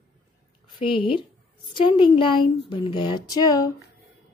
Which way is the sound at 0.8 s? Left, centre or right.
Left.